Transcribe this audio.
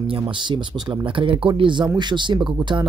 Mnyama Simba Sports Club. Na katika rekodi za mwisho Simba kukutana